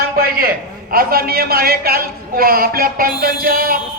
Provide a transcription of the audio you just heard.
पाहिजे असा नियम आहे. काल आपल्या पंचांच्या.